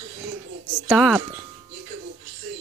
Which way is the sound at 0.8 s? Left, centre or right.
Centre.